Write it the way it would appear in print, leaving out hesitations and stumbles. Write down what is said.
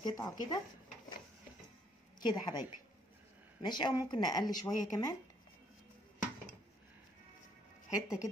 قطعه كده كده حبايبي، ماشي، أو ممكن أقل شوية كمان، حتة كده.